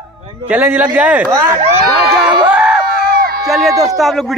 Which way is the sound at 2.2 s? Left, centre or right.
Centre.